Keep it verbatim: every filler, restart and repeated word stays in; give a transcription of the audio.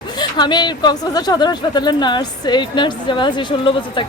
আমি কক্সবাজার সদর হাসপাতালের nurse, eight nurse হিসাবে আছি ষোলো বছর।